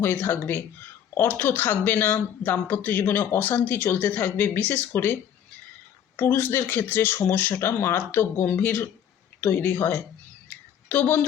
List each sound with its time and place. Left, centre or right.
0.0 s speech: left
6.1 s a woman's voice: left